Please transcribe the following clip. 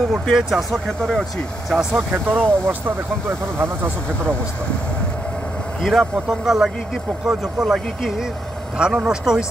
ଗୋଟିଏ ଚାଷ କ୍ଷେତରେ ଅଛି। ଚାଷ କ୍ଷେତର ଅବସ୍ଥା ଦେଖନ୍ତୁ। ଏଥର ଧାନ ଚାଷ କ୍ଷେତର ଅବସ୍ଥା, କୀଡ଼ା ପତଙ୍ଗା ଲାଗିକି, ପୋକ ଜୋକ ଲାଗିକି ଧାନ ନଷ୍ଟ ହୋଇ।